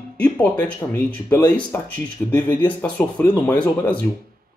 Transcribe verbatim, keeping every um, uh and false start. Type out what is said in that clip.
Hipoteticamente, pela estatística, deveria estar sofrendo mais ao Brasil.